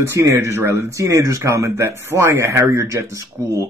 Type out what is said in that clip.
The teenagers comment that flying a Harrier jet to school